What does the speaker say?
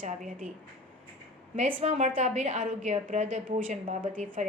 મચાવી હતી. મેસમાં મળતા બિન આરોગ્યપ્રદ ભોજન બાબતે ફરિયાદ.